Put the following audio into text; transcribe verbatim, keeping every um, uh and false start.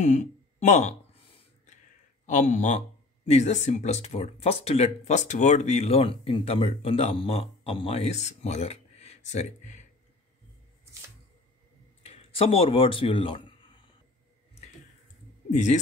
Ma. Amma. This is the simplest word. First let first word we learn in Tamil வந்து அம்மா. அம்மா is mother. சரி. Some more words we will learn. This is.